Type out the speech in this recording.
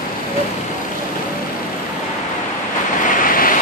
(no speech)